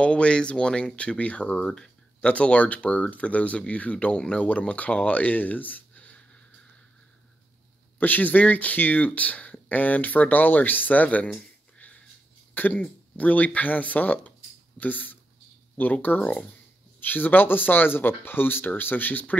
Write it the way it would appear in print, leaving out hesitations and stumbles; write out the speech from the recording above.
Always wanting to be heard. That's a large bird for those of you who don't know what a macaw is. But she's very cute, and for $1.07, couldn't really pass up this little girl. She's about the size of a poster, so she's pretty